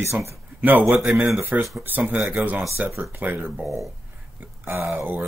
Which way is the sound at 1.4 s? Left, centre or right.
Right.